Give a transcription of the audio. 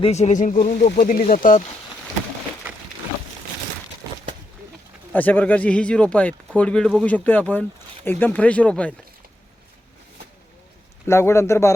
Selection करून रोपं दिली जातात. अशा प्रकारची ही जी रोपं आहेत, खोडबीड बघू शकतोय आपण, एकदम फ्रेश रोपं आहेत. लागवड अंतर 12.